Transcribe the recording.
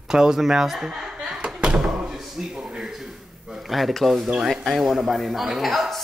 Close the master. I just sleep over there too. But I had to close the door. I ain't want nobody in the room.